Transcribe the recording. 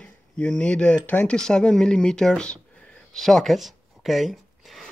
You need a 27 millimeters socket, okay?